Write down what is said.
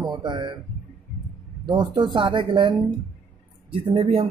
होता है। दोस्तों सारे ग्लैंड जितने भी हम।